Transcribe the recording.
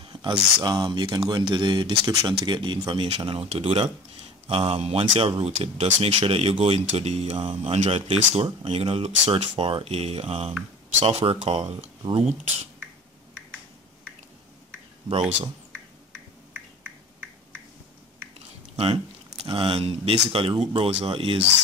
As you can go into the description to get the information on how to do that. Once you have rooted, just make sure that you go into the Android Play Store and you're going to search for a software called Root Browser. Alright, and basically Root Browser is